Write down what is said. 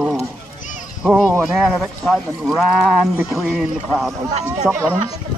Oh, an air of excitement ran between the crowd. Stop running.